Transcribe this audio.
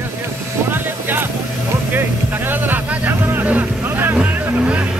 Okay.